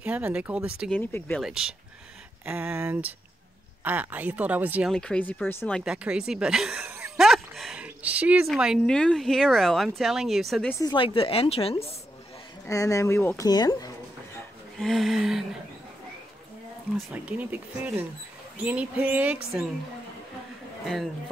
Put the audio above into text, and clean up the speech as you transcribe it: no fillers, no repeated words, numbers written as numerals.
Heaven. They call this the guinea pig village. And I thought I was the only crazy person like that crazy, but she is my new hero, I'm telling you. So this is like the entrance, and then we walk in, and it's like guinea pig food and guinea pigs and